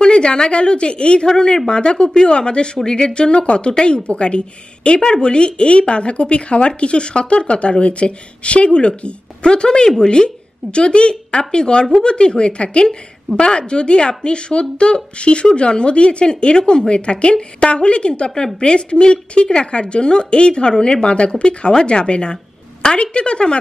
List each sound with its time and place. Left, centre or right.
0.0 s a woman's voice: left
1.2 s a woman's voice: left